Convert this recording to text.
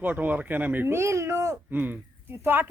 కోవటం వరకైనా మీకు నీళ్లు తోట.